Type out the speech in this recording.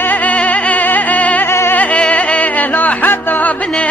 لا حتى بني.